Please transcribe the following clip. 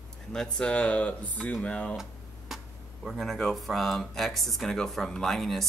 And let's zoom out. We're gonna go from, x is gonna go from minus